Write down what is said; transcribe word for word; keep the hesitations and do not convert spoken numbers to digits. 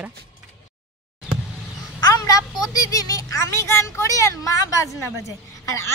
আমরা প্রতিদিনই আমি গান করি আর মা বাজনা বাজায়। আর।